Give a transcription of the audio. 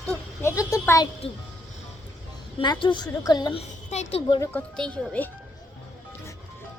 তো এটা তো পার্ট 2, মাত্র শুরু করলাম, তাই তো বড় করতেই হবে।